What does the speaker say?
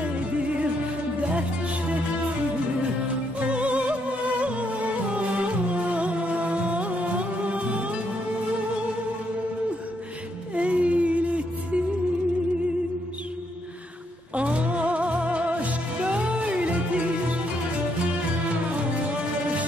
Dert çektirir. Ah, eyletir. Aşk böyledir. Aşk.